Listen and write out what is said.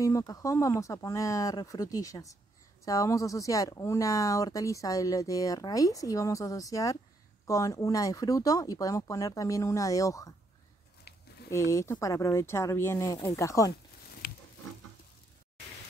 Mismo cajón vamos a poner frutillas. O sea, vamos a asociar una hortaliza de raíz y vamos a asociar con una de fruto y podemos poner también una de hoja. Esto es para aprovechar bien el cajón.